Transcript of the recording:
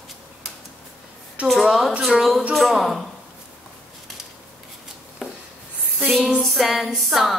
Draw, drew, drawn. Sing, sang, sung.